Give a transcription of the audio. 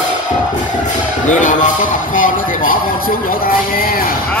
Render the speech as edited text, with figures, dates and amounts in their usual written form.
Người nào mà có cầm phone thì bỏ phone xuống vỗ tay nha.